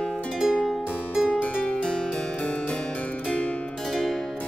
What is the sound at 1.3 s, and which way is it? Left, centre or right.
Music, left.